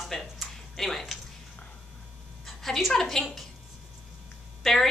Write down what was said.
But anyway, have you tried a Pinkberry?